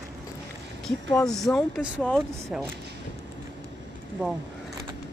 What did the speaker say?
Que pozão, pessoal do céu. Bom.